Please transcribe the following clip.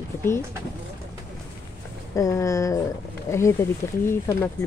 ال gris، هذا ال gris، فما في.